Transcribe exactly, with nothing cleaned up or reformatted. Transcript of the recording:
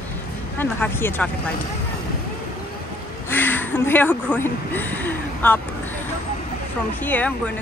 And we have here traffic light. And we are going up from here. I'm going.